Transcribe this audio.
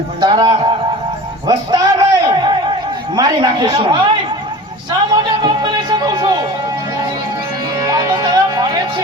તારા વસ્તારને મારી નાખીશું. ભાઈ, શા માટે બાપ બની શકું છું? આ તો તારા ભાણે.